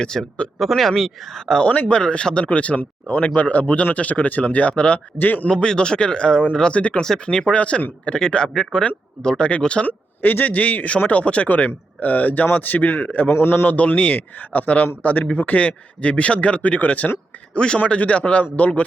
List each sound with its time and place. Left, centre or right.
0.0 s speech: centre
1.6 s speech: left
1.9 s speech: left
5.1 s speech: left
5.5 s speech: left
7.0 s speech: centre
7.5 s speech: left
8.7 s speech: left
9.8 s speech: left
13.3 s a man's voice: left
13.7 s speech: left
15.5 s speech: left
17.5 s a man's voice: left